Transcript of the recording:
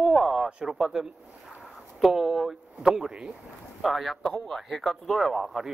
は白パテとどんぐりやった方が平滑度合いは上がる。